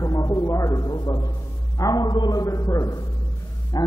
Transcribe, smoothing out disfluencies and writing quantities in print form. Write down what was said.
From a whole article, but I want to go a little bit further. And